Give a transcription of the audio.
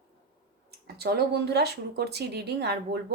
চলো বন্ধুরা, শুরু করছি রিডিং। আর বলবো।